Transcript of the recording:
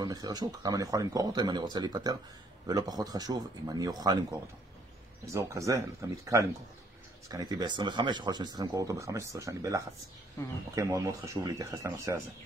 במחיר השוק, כמה אני יכול למכור אותו אם אני רוצה להיפטר, ולא פחות חשוב, אם אני אוכל למכור אותו. אזור כזה, לא תמיד קל למכור אותו. אז קניתי ב-25, יכול להיות שאני צריך למכור אותו ב-15, שאני בלחץ. אוקיי, מאוד מאוד חשוב להתייחס לנושא הזה.